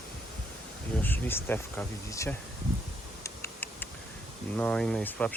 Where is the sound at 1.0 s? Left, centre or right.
Centre.